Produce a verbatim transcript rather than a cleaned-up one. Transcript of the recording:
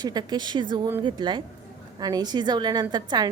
टक्के शिजवून घेतला आहे आणि शिजवल्यानंतर चाळणी.